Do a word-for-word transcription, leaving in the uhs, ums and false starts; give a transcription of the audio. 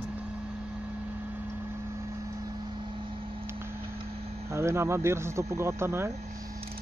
Här är en annan del som står på gatan här.